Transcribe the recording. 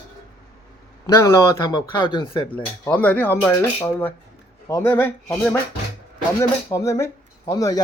นั่งรอทำกับข้าวจนเสร็จเลย หอมหน่อยดิหอมหน่อยดิหอมหน่อย หอมได้ไหมหอมได้ไหม หอมได้ไหมหอมได้ไหมหอมหน่อย